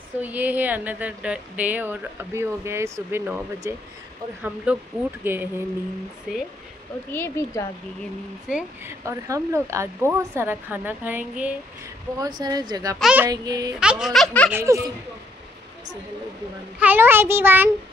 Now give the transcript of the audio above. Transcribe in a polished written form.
सो ये है another day और अभी हो गया है सुबह 9 बजे और हम लोग उठ गए हैं नींद से और ये भी जाग गई है नींद से। और हम लोग आज बहुत सारा खाना खाएंगे, बहुत सारा जगह पे जाएंगे, बहुत घूमेंगे। Hello everyone.